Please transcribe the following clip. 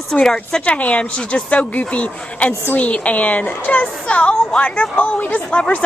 Sweetheart, such a ham. She's just so goofy and sweet and just so wonderful. We just love her so.